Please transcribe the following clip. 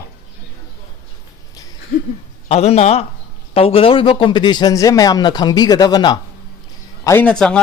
ꯑꯗꯨꯅ ꯇꯧꯒꯗꯧꯔꯤꯕ ꯀꯣꯝꯄꯤꯇꯤꯁꯟꯁꯦ ꯃꯌꯥꯝꯅ ꯈꯪꯕꯤꯒꯗꯕꯅ, ꯑꯩꯅ ꯆꯪꯉ।